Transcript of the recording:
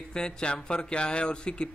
देखते हैं चैम्फर क्या है और इसकी कितनी।